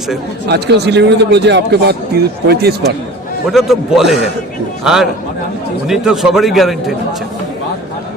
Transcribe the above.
আজকেও শিলিগুড়িতে বলেছে আপকে বাদ 35 পার। ওটা তো বলে, আর উনি তো সবারই গ্যারান্টি নিচ্ছেন।